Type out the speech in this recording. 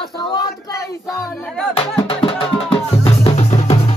सवाद कैसा।